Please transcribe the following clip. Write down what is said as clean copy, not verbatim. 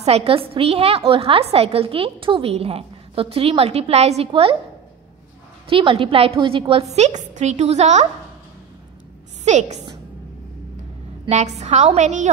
Cycles 3 हैं और हर cycle के 2 व्हील हैं, तो 3 multiply 2 is equal 6, 3 2s are 6। Next, how many